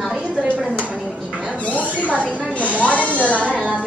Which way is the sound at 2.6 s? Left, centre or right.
Right.